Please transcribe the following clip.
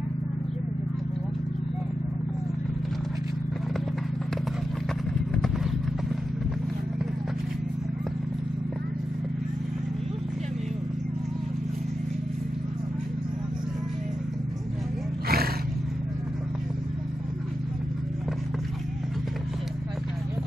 (no speech)